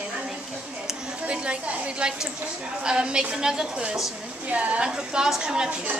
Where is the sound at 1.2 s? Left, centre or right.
Right.